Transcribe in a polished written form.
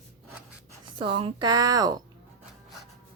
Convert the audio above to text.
29